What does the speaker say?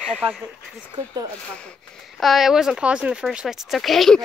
I paused it. Just click the unpause it. It wasn't paused in the first place. It's okay.